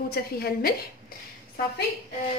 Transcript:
فيها الملح صافي.